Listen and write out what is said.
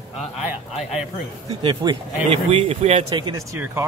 I approve. If we had taken this to your car.